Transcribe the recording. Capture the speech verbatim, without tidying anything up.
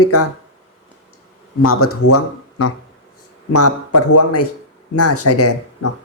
การ มาประท้วงเนาะ มาประท้วงในหน้าชายแดนเนาะ